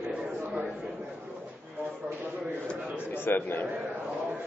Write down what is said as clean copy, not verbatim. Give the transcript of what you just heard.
He said name.